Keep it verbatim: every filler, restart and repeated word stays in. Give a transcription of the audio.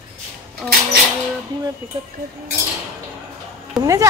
और अभी मैं पिकअप कर रही हूँ। घूमने जा।